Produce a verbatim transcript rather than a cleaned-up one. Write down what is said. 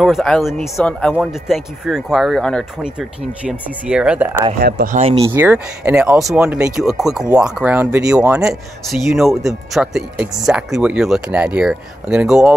North Island Nissan, I wanted to thank you for your inquiry on our twenty thirteen G M C Sierra that I have behind me here, and I also wanted to make you a quick walk around video on it so you know the truck that exactly what you're looking at here. I'm gonna go all